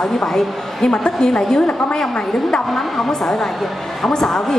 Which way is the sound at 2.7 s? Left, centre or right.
Centre.